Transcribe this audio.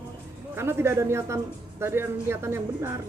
Karena tidak ada niatan, tadi ada niatan yang benar.